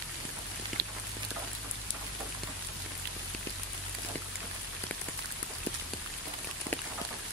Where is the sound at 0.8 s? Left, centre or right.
Right.